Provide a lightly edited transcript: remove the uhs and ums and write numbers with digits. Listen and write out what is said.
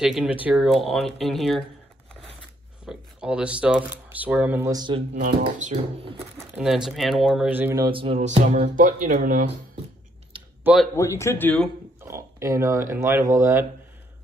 Taking material on in here, all this stuff. I swear I'm enlisted, not an officer. And then some hand warmers, even though it's the middle of summer, but you never know. But what you could do in light of all that,